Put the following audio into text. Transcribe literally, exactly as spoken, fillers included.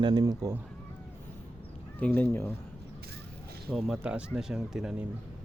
Tinanim ko. Tingnan nyo. So mataas na siyang tinanim.